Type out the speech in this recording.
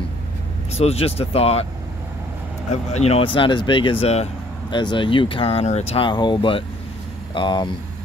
So it's just a thought. You know, it's not as big as a Yukon or a Tahoe, but